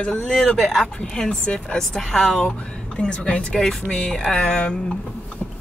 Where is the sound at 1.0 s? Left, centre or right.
Centre.